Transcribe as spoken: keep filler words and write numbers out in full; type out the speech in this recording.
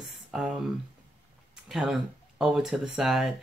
Um, kind of over to the side.